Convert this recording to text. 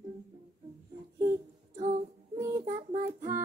He told me that my